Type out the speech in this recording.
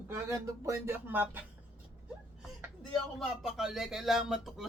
Gaganto po, hindi ako mapakali. Kailangan matuklas.